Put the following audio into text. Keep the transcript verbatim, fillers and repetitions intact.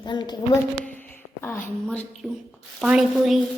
કારણ કે ખબર, આ હે મરચું, પાણીપુરી.